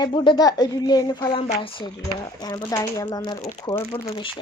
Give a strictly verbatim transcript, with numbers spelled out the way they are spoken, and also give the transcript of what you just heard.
Burada da ödüllerini falan bahsediyor. Yani burada yalanlar okur. Burada da işte.